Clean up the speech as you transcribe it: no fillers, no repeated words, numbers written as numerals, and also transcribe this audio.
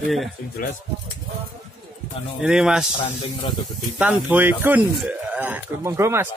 Iya. Sing jelas anu Ini Mas ranting rada gede. Tan Boy Kun. Monggo, Mas.